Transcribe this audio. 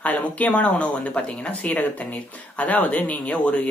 அதுல முக்கியமான உணவு வந்து பாத்தீங்கன்னா சீரக தண்ணீர். அதாவது நீங்க ஒரு